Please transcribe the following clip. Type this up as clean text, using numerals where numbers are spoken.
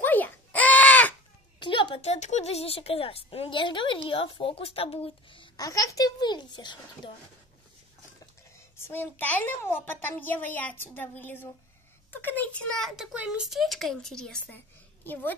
Клёпа, ты откуда здесь оказался? Ну, я же говорила, фокус-то будет. А как ты вылезешь отсюда? Своим тайным опытом, Ева, я отсюда вылезу. Только найти на такое местечко интересное. И вот.